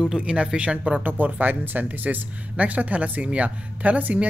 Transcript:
To inefficient protoporphyrin synthesis. Next है thalassaemia. Thalassaemia.